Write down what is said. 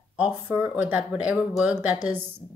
offer or that whatever work that is